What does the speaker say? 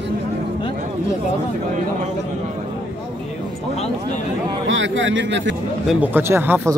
Ин буқача 7.